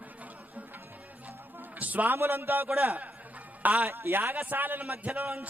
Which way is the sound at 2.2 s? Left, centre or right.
Right.